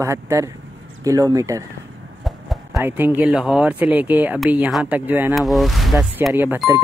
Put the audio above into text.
72 kilometre. I think ये लाहौर से लेके अभी यहाँ तक जो है ना वो 10.72।